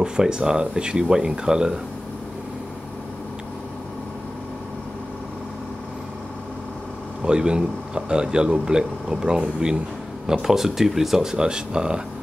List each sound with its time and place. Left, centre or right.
0.0 s a man's voice: centre
7.2 s a man's voice: centre